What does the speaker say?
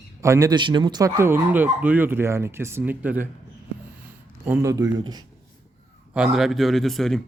Anne de şimdi mutfakta, onu da duyuyordur yani. Kesinlikle de. Onu da duyuyordur. Andra bir de öyle de söyleyeyim.